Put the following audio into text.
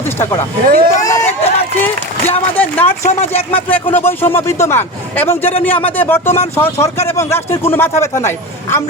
প্রতিষ্ঠা করা। কিন্তু আমরা দেখতে পাচ্ছি যে আমাদের নাট সমাজে একমাত্র এখনো বৈষম্য বিদ্যমান এবং যেটা নিয়ে আমাদের বর্তমান সরকার এবং রাষ্ট্রের কোনো মাথা ব্যথা নাই। আমরা।